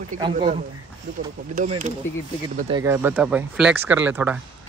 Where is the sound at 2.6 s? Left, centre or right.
Centre.